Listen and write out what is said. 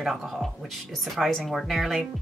Alcohol, which is surprising ordinarily.